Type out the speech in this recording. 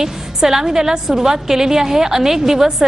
सलामी द्यायला सुरुवात केलेली आहे. अनेक दिवस.